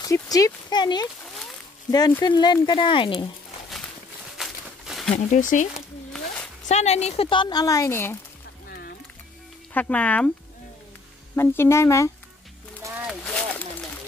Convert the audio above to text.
จิบจิบแค่นี้ เดินขึ้นเล่นก็ได้นี่ ไหนดูสิ สั้นอันนี้คือต้นอะไรเนี่ย ผักน้ำ มันกินได้ไหม กินได้ยอดมันน่ะ